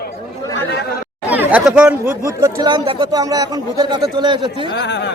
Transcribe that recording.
এতক্ষণ ভূত ভূত করছিলাম, দেখো তো আমরা এখন ভূতের কাছে চলে এসেছি।